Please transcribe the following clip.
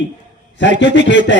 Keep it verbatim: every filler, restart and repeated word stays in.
सारखेच खेळत.